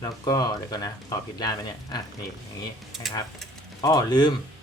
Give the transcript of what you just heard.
แล้วก็เดี๋ยวก่อนนะตอบผิดด้านไหมเนี่ย อ่ะ นี่อย่างนี้นะครับอ้อลืม